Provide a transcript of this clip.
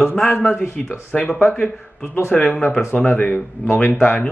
Los más, más viejitos. O sea, mi papá que pues no se ve una persona de 90 años.